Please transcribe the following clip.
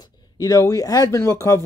You know, he has been recovering.